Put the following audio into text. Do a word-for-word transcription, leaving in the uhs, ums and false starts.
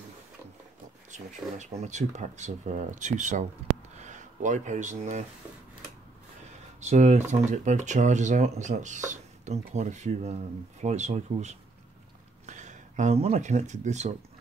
Not too much of a mess, but my two packs of uh, two cell lipos in there. So time to get both chargers out, as that's done quite a few um, flight cycles. Um, when I connected this up,